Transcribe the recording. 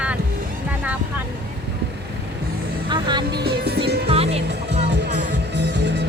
นานาพันธ์ อาหารดีสินค้าเด่นของเราค่ะ